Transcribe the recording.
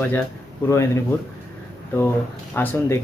বাজার, পূর্ব মেদিনীপুর। তো আসুন দেখে।